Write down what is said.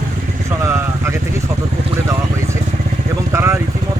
আগে থেকেই সতর্ক করে দেওয়া হয়েছে এবং তারা রীতিমতো।